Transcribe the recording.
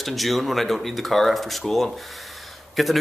In June when I don't need the car after school and get the new